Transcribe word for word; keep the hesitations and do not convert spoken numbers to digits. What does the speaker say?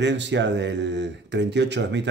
Herencia del treinta y ocho Smith.